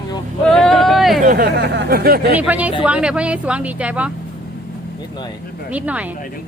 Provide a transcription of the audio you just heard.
เอ้ย นี่พ่อใหญ่สวงเดี๋ยวพ่อใหญ่สวงดีใจป่ะ นิดหน่อย นิดหน่อย